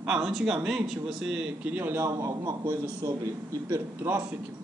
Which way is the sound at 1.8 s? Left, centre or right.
Right.